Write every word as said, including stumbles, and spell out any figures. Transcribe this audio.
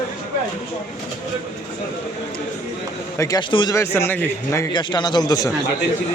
ভাই, ক্যাশ তো বুঝতে পারছেন নাকি নাকি ক্যাশ টানা চলতেছে?